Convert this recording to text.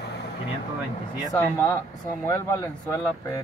527. Samuel Valenzuela Pérez.